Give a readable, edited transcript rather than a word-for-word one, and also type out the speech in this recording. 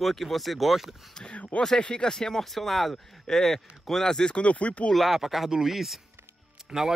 Que você gosta, você fica assim emocionado. Às vezes, quando eu fui pular para casa do Luiz, na loja.